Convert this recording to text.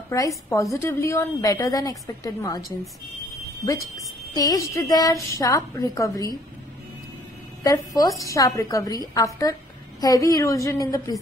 Surprised positively on better than expected margins, which staged their sharp recovery, their first sharp recovery after heavy erosion in the